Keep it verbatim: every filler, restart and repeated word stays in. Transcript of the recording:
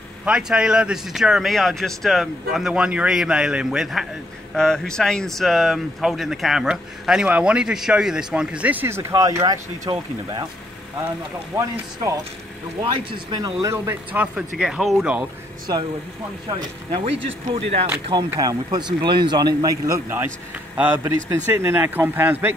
Hi Taylor, this is Jeremy. I just um, I'm the one you're emailing with. Uh, Hussein's um, holding the camera. Anyway, I wanted to show you this one because this is the car you're actually talking about. Um, I've got one in stock. The white has been a little bit tougher to get hold of, so I just want to show you. Now, we just pulled it out of the compound. We put some balloons on it to make it look nice, uh, but it's been sitting in our compound. It's a bit